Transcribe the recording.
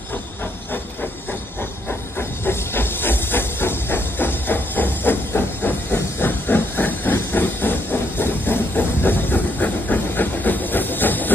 (no speech)